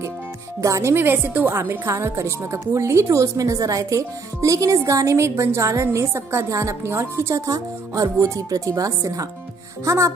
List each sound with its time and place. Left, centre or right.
0.6 s speech: right
0.9 s speech: right